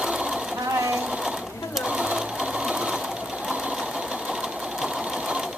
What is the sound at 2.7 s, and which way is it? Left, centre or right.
Sewing machine, right.